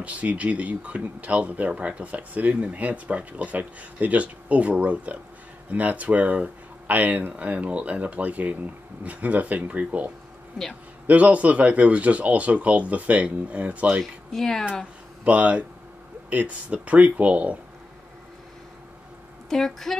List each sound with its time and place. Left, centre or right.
0.0 s speech: right
14.3 s speech: centre
15.2 s speech: right
19.5 s speech: centre